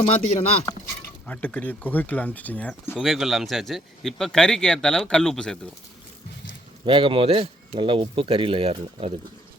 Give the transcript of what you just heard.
மாற்றிக்கிறேண்ணா. ஆட்டுக்கறியை குகைக்குள்ள அனுப்பிச்சிட்டிங்க. குகைக்குள்ள அமிச்சாச்சு. இப்போ கறிக்கு ஏற்ற அளவு கல் உப்பு சேர்த்துக்கிறோம். வேகும் போது நல்லா உப்பு கறியில் ஏறணும். அதுக்கு.